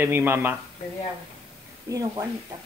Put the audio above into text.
De mi mamá. Bebe agua. Vino Juanita.